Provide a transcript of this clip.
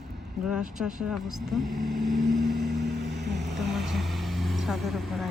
গ্রাস টাসের অবস্থা একদম আছে ছাদের উপর।